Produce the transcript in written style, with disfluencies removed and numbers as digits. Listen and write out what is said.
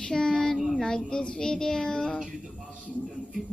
Like this video.